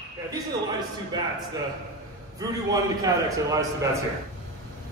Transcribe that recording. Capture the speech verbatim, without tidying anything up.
Yeah, these are the lightest two bats. The Voodoo one and the Caddx are the lightest two bats here.